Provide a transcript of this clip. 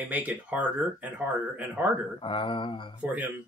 Make it harder and harder and harder for him.